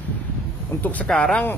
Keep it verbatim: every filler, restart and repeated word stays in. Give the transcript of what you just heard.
Untuk sekarang.